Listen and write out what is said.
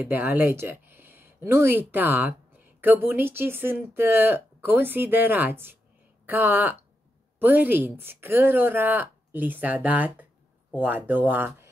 De alege. Nu uita că bunicii sunt considerați ca părinți cărora li s-a dat o a doua.